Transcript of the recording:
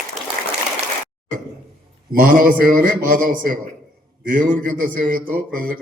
మానవ సేవనే మాధవ సేవ. దేవునికి ఎంత సేవ చేస్తామో ప్రజలకు.